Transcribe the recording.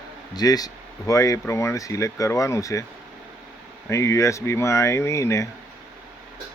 જે હોય એ પ્રમાણે સિલેક્ટ કરવાનું છે. અહીં યુએસબીમાં આવીને.